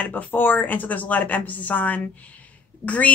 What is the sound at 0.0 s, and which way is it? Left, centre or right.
A woman's voice, left.